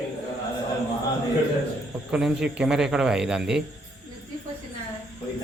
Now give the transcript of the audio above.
ఒక్క నిమిషం, కెమెరా ఎక్కడ దాన్ని?